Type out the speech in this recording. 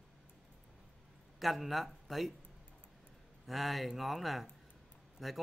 Canh đó, tí. Đây, ngón nè. Đây.